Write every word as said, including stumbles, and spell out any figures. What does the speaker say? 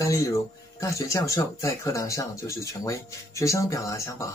再例如，大学教授在课堂上就是权威，学生表达想法。